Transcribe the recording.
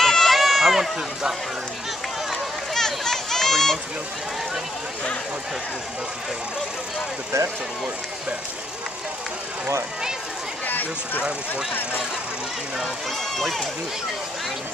I went to the doctor 3 months ago, and the blood pressure was the best it's ever been. The best or the worst? Best. Why? Just because I was working out, and, you know, like life is good.